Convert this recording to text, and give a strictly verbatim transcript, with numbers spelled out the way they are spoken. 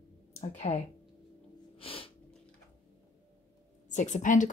Okay. Six of Pentacles.